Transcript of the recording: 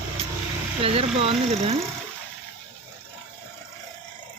Weather బాగుంది కదా.